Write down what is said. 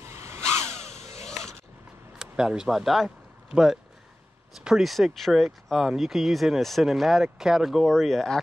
Battery's about to die, but it's a pretty sick trick. You could use it in a cinematic category, an